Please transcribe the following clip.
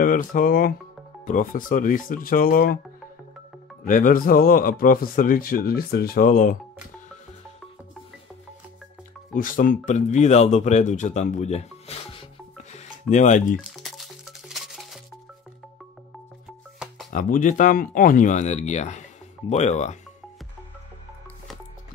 Reverse Holo, Professor Research Holo, Reverse Holo a Professor Research Holo. Už som predvídal dopredu, čo tam bude. Nevadí. A bude tam ohnivá energia. Bojová.